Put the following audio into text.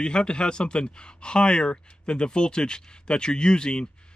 You have to have something higher than the voltage that you're using.